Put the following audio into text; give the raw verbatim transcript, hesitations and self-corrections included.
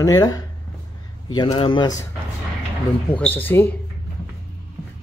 Manera. Y ya nada más lo empujas así.